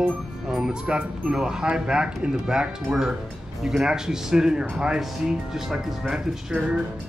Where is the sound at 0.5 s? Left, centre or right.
Centre.